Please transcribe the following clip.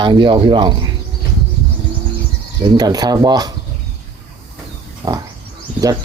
างเดียวพี่น้อง เห็นกันคักบ่ ยัก